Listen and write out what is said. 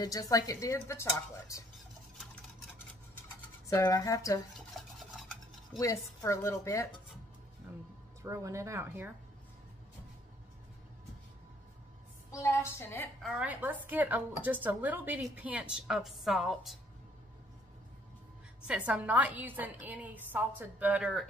Just like it did the chocolate. So I have to whisk for a little bit. I'm throwing it out here. Splashing it. All right, let's get just a little bitty pinch of salt. Since I'm not using any salted butter